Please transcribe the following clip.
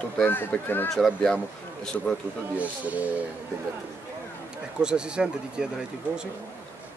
Tempo perché non ce l'abbiamo e soprattutto di essere degli atleti. E cosa si sente di chiedere ai tifosi?